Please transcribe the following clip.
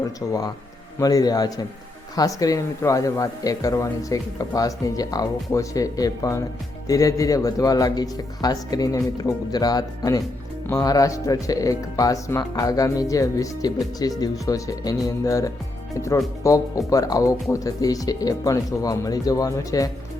જોવા મળી રહ્યા છે. ખાસ કરીને મિત્રો, આજે વાત એ કરવાની છે કે કપાસની જે આવકો છે એ પણ ધીરે ધીરે વધવા લાગી છે. ખાસ કરીને મિત્રો, ગુજરાત અને મહારાષ્ટ્ર છે એ કપાસમાં આગામી જે 20થી 25 દિવસો છે એની અંદર મિત્રો, ટોપ ઉપર આવકો થતી છે એ પણ જોવા મળી જવાનું છે.